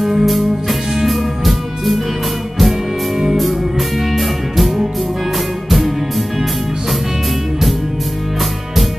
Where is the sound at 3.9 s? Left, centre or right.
Centre.